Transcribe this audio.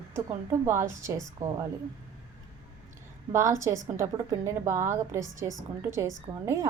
ఒత్తుకుంటూ balls చేసుకోవాలి. Balls చేసుకునేటప్పుడు పిండిని బాగా ప్రెస్ చేసుకుంటూ చేసుకోండి.